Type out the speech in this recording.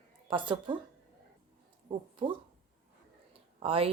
పసుపు, ఉప్పు, ఆయిల్.